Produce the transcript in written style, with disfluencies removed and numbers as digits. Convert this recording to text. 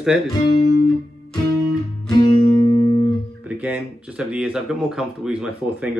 But again, just over the years, I've got more comfortable using my fourth finger.